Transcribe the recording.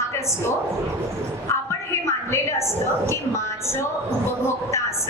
असतो. आपण हे मानलेलं असतं की माझं उपभोक्ता असणं.